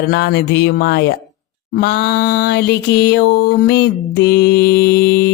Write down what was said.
കരുണാനിധിയുമായ. Maliki യൗമിദ്ദീൻ.